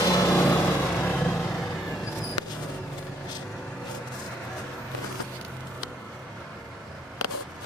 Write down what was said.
(no speech)